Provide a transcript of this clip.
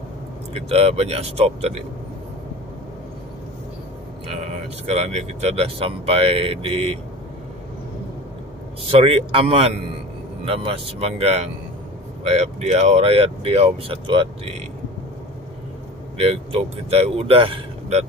Kita banyak stop tadi. Sekarang ni kita dah sampai di Seri Aman, nama Simanggang. Rayat diau bersatu hati. Dia tu kita udah.